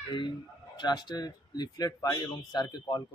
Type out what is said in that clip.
এই ট্রাস্টের লিফলেট পাই এবং স্যারকে কল।